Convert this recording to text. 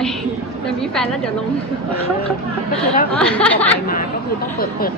แต่มีแฟนแล้วเดี๋ยวลง ก็คือถ้าคนต่อไปมาก็คือต้องเปิด